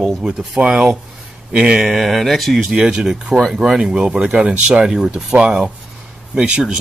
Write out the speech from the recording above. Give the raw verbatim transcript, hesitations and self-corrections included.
With the file, and actually used the edge of the grinding wheel, but I got inside here with the file. Make sure there's